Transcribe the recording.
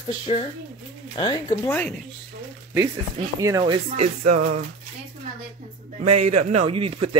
For sure. I ain't complaining. This is, you know, it's Thanks for my lip pencil back. Made up. No, you need to put that.